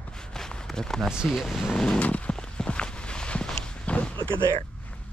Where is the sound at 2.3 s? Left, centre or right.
Centre.